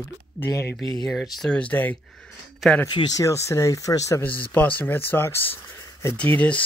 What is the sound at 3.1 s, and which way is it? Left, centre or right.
Speech, left.